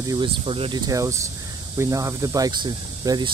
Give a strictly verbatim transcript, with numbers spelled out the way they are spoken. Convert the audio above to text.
With further details, we now have the bikes ready.